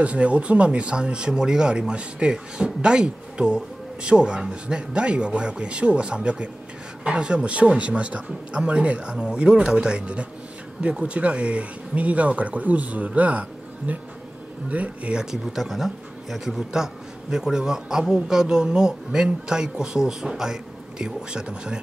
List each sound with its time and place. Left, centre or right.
0.0 s speech: right
15.5 s a man's voice: centre